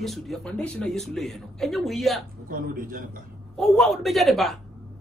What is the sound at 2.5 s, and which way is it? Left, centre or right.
Speech, right.